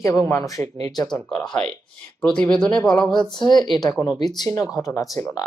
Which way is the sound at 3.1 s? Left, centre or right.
Left.